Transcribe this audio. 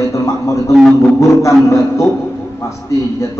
Baitul Ma'mur itu menggugurkan batu, pasti jatuh.